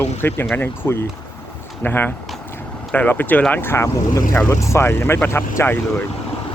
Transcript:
ลงคลิปอย่างนั้นยังคุย นะฮะ แต่เราไปเจอร้านขาหมูหนึ่งแถวรถไฟไม่ประทับใจเลย